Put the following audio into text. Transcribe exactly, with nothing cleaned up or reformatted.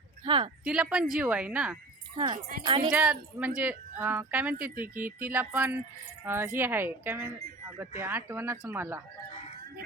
हा. तिला पण जीव आहे ना. हा, आणि तिच्या म्हणजे अं, काय म्हणते ती की तिला पण अं, हे आहे, काय म्हण, अगं ते आठवणाच मला.